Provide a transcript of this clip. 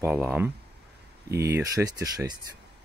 Пополам и 6,6.